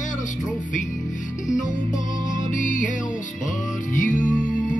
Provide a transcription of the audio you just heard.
Catastrophe, nobody else but you.